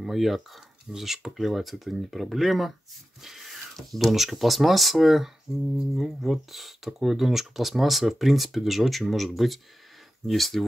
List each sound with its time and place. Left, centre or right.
0.0 s speech: centre